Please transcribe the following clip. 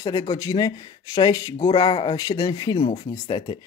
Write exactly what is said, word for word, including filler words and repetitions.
Cztery godziny, sześć, góra siedem filmów niestety.